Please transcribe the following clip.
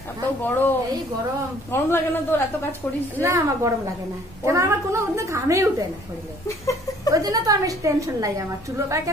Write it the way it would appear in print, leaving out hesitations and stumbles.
এত গরম, এই গরম। গরম লাগে না তোর? এত কাজ করিস? না, আমার গরম লাগে না, কেন আমার কোনো ঘামেই উঠে না শরীরে, ওই জন্য তো আমি টেনশন নাই আমার চুলো।